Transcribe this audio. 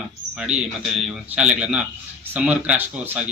ಮಾಡಿ ಮತ್ತು ಈ ಒಂದು ಶಾಲೆಗಳನ್ನು summer crash course ಆಗಿ.